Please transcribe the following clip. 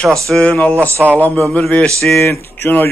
Yaşasın, Allah sağlam ömür versin. Gün o.